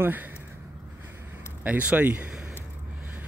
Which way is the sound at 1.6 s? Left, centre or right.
Centre.